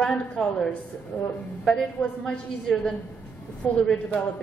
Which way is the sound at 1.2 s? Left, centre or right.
Left.